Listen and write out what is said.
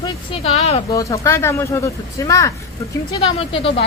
풀치가 뭐 젓갈 담으셔도 좋지만 또 김치 담을 때도.